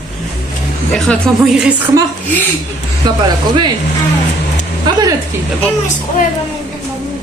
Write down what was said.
ეხლა თუ მოიღეს ხმა? ლაპარაკობენ? აბა რა თქმა უნდა. იმის ყურება მინდა.